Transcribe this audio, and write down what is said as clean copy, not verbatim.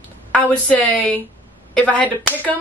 I would say if I had to pick them,